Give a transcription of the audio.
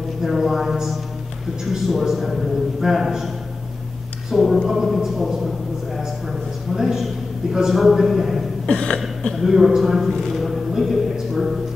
Their lines, the true source had really vanished. So a Republican spokesman was asked for an explanation, because Herb Mitgang, a New York Times reporter and Lincoln expert,